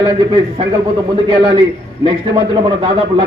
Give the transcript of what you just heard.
అని చెప్పేసి సంకల్పంతో ముందుకు వెళ్ళాలి. నెక్స్ట్ మంత్ లో మనం దాదాపు